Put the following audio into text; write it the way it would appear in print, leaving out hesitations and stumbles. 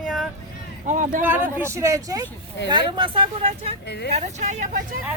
Ya. Karı pişirecek, karı masa kuracak, karı çay yapacak.